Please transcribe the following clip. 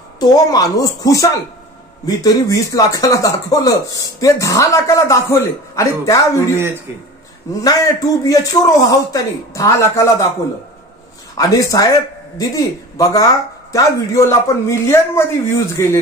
तो माणूस खुशाल, मी तरी 20 लाखाला दाखवलं, ते 10 लाखाला दाखवले. आणि त्या व्हिडिओ BHK. नाही, 2 BHK row house त्यांनी 10 लाखाला दाखवलं. आणि साहेब, दीदी, बघा, त्या व्हिडिओला पण मिलियन मध्ये व्ह्यूज गेले.